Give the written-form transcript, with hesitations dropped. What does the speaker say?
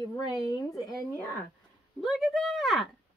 Rains, and yeah, look at that.